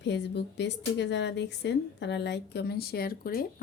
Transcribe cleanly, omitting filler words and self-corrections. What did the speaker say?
Facebook page থেকে যারা দেখছেন তারা like, comment, share করে।